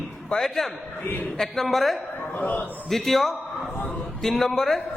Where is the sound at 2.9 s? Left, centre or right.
Centre.